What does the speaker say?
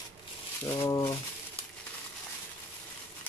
So,